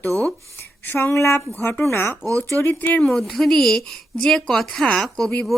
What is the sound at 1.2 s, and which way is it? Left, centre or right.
Speech, left.